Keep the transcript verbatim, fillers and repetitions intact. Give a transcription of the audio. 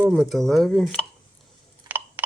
Металеві.